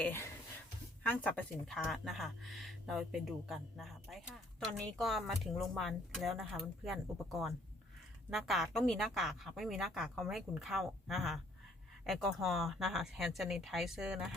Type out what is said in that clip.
ห้างสรรพสินค้านะคะ เราไปดูกันนะคะ ไปค่ะ ตอนนี้ก็มาถึงโรงพยาบาลแล้วนะคะเพื่อนๆอุปกรณ์ หน้ากากต้องมีหน้ากากค่ะ ไม่มีหน้ากากเขาไม่ให้คุณเข้านะคะ แอลกอฮอล์นะคะ hand sanitizer นะคะ